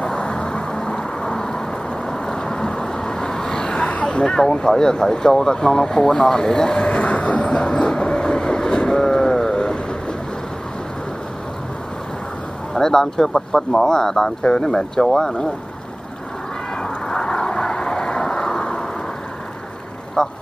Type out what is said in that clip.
មានកូនត្រីត្រីចូលទៅក្នុងនោះពួនអស់លេងណាអឺអានេះដើមឈើប៉ិតប៉ិតហ្មងអាដើមឈើនេះមិនមែនជ័រអាហ្នឹងតោះ។